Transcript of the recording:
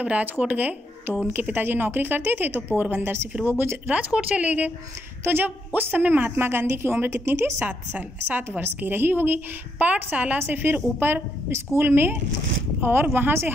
राजकोट गए तो उनके पिताजी नौकरी करते थे, तो पोरबंदर से फिर वो राजकोट चले गए। तो जब उस समय महात्मा गांधी की उम्र कितनी थी? 7 साल, 7 वर्ष की रही होगी। पाठशाला से फिर ऊपर स्कूल में और वहाँ से।